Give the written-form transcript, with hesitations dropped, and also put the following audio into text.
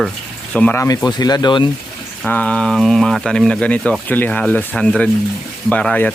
So marami po sila doon ang mga tanim na ganito. Actually halos 100 variety.